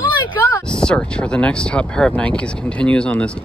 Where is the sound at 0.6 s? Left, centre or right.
Centre.